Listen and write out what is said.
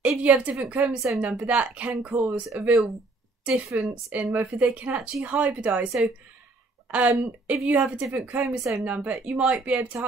If you have different chromosome number, that can cause a real difference in whether they can actually hybridise. So if you have a different chromosome number, you might be able to